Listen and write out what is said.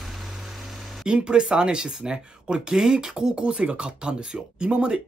インプレッサアネシスね。これ現役高校生が買ったんですよ。今まで。